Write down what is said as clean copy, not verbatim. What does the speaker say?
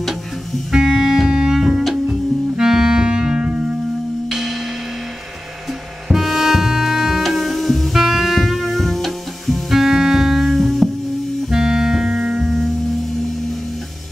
(no speech)